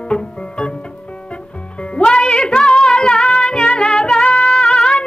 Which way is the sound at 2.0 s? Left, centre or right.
Left.